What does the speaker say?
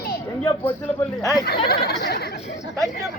எங்கேயோ பொச்சில பள்ளி. ஏய், கஞ்சி.